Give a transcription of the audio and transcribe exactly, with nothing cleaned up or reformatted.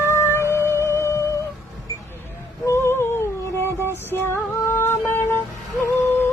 Neerada Shyamala.